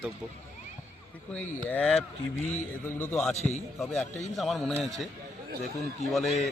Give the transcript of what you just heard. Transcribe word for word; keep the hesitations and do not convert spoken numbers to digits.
বক্তব্য। দেখুন, এই অ্যাপ, টিভি এগুলো তো আছেই, তবে একটা জিনিস আমার মনে হয়েছে, দেখুন কি বলে।